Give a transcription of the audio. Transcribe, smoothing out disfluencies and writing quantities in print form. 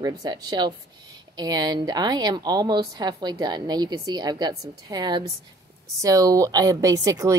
Ribsat shelf, and I am almost halfway done. Now you can see I've got some tabs, so I have basically